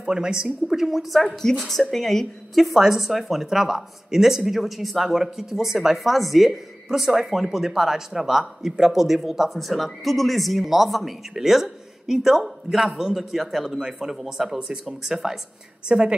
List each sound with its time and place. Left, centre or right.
0.0 s a woman's voice: centre
0.7 s a woman's voice: centre